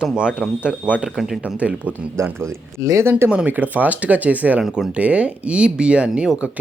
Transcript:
Water content అంతా వెళ్ళిపోతుంది దాంట్లోది. లేదంటే మనం ఇక్కడ ఫాస్ట్గా చేసేయాలనుకుంటే ఈ బియ్యాన్ని ఒక